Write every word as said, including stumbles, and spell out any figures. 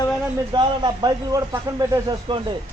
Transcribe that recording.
ఏమైనా మీకు కావాలంటే ఆ బైకులు కూడా పక్కన పెట్టేసేసుకోండి.